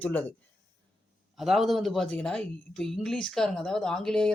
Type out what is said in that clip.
அதாவது வந்து பார்த்தீங்கன்னா, இப்போ இங்கிலீஷ்காரங்க, அதாவது ஆங்கிலேயர்.